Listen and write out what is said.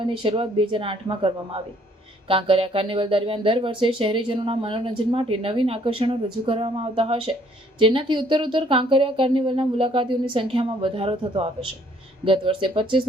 શરૂઆત 2008માં કરવામાં આવી. કાંકરિયા કાર્નિવલ દરમિયાન દર વર્ષે શહેરીજનોના મનોરંજન માટે નવીન આકર્ષણો રજૂ કરવામાં આવતા હશે, જેનાથી ઉત્તરોત્તર કાંકરિયા કાર્નિવલના મુલાકાતીઓની સંખ્યામાં વધારો થતો આવે છે. ગત વર્ષે 25